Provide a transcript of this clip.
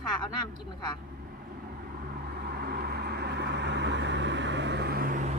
ค่ะ เอาน้ำกินค่ะ